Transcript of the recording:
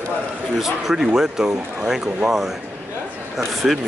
It's pretty wet though, I ain't gonna lie. That fit me.